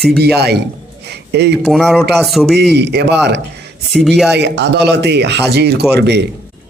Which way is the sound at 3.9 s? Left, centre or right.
Centre.